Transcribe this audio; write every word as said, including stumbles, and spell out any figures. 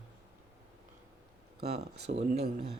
ก็ศูนย์หนึ่งนะคะ